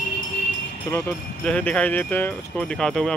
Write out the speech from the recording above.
चलो तो जैसे दिखाई देते हैं उसको दिखाता हूँ मैं।